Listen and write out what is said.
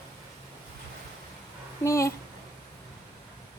นี่